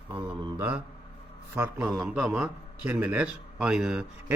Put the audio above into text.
Anlamında, farklı anlamda ama kelimeler aynı.